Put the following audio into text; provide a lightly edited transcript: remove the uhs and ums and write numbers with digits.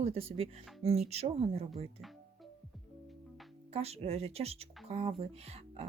Собі нічого не робити. Чашечку кави.